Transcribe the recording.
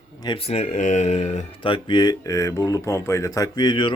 Hepsini takviye borulu pompa ile takviye ediyorum.